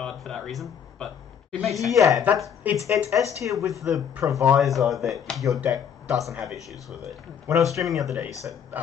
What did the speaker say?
Card for that reason, but it makes sense. Yeah, it's S tier with the proviso that your deck doesn't have issues with it. When I was streaming the other day, you said.